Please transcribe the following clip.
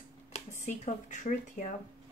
A seeker of truth here.